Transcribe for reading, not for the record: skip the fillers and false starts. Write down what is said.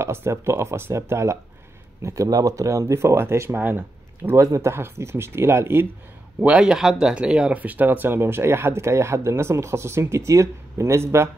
أصل هي بتقف، أصل هي بتاع، لا، نركب لها بطارية نظيفة وهتعيش معانا. الوزن بتاعها خفيف مش تقيل على الايد، واي حد هتلاقيه يعرف يشتغل صيانة بيها، مش اي حد كأي حد، الناس المتخصصين كتير بالنسبة.